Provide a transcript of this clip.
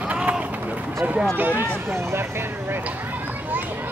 Head down, baby. Head down. Left hand or right hand?